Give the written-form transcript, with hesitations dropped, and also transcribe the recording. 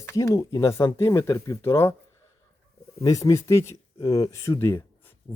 Стіну і на сантиметр півтора не смістить сюди.